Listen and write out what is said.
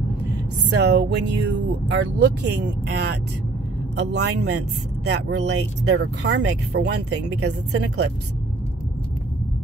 So when you are looking at alignments that relate, that are karmic for one thing, because it's an eclipse.